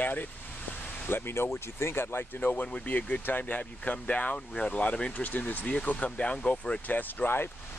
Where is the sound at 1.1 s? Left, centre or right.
Left.